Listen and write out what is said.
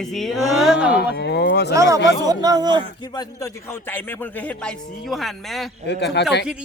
สี เออ โอ้ เราบอกว่าสุดเนาะ คิดว่าเจ้าจะเข้าใจแม่ เพิ่นเคยเฮ็ดบายศรีอยู่หั่นแม่ เออ ก็เข้าใจ เจ้าคิด